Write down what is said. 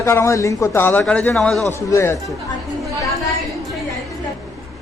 Card আমাদের link করতে, আধার কার্ডের জন্য আমাদের অসুবিধা হয়ে যাচ্ছে।